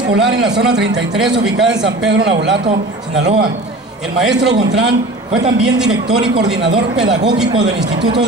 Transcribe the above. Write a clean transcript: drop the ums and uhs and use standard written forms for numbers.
Escolar en la zona 33, ubicada en San Pedro Navolato, Sinaloa. El maestro Gontrán fue también director y coordinador pedagógico del Instituto